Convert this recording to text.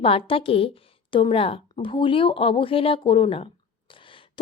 বার্তাকে তোমরা ভুলেও অবহেলা করো না।